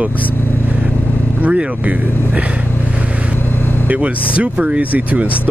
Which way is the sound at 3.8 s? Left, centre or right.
Right.